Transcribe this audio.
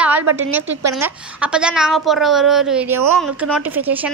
All பட்டனையும் click பண்ணுங்கள். அப்போ தான் நாங்கள் போடுற ஒரு ஒரு வீடியோவும் உங்களுக்கு நோட்டிஃபிகேஷன்.